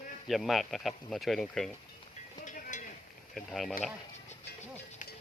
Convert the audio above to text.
เยี่ยมมากนะครับ มาช่วยลุงเขิง เดินทางมาแล้ว